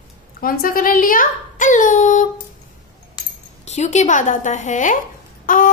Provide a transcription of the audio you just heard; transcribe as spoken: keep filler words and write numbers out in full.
कौन सा कलर लिया? येलो। क्यू के बाद आता है।